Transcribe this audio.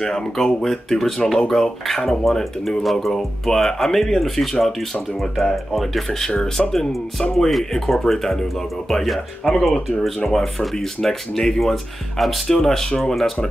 I'm gonna go with the original logo. I kind of wanted the new logo, but I maybe in the future I'll do something with that on a different shirt, something, some way incorporate that new logo. But yeah, I'm gonna go with the original one for these next navy ones. I'm still not sure when that's gonna